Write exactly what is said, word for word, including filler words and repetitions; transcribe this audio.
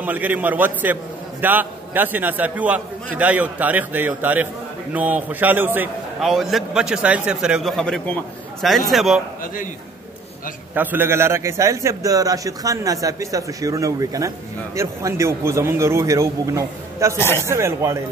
ملګري مروت صاحب، دا داسې ناڅاپي وه چې دا یو تاریخ دی، یو تاریخ. نو خوشحاله اوسئ. او لږ بچه ساحل صاحب سره یو دوه خبرې کوم. ساحل صاحب، تاسو لږه لاره کوئ. ساحل صاحب، د راشد خان ناڅاپي ستاسو شعرونه ووې که نه، ډېر خوند یې وکړو، زمونږ روح یې راوبوږنو. تاسو به څه ویل غواړئ؟